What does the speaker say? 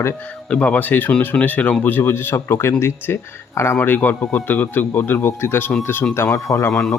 ওই বাবা সেই শুনে শুনে সেরকম বুঝে বুঝে সব টোকেন দিচ্ছে। আর আমার এই গল্প করতে করতে ওদের বক্তৃতা শুনতে শুনতে আমার ফল আমান্য।